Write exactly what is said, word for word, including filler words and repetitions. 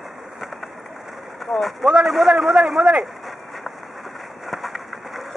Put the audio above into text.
Oh, mo dali, mo dali, mo dali, mo dali.